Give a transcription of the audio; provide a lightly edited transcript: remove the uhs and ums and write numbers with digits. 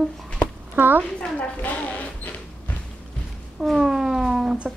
Huh? These on the floor. Oh, it's